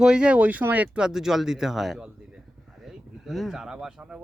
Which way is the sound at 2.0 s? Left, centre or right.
Centre.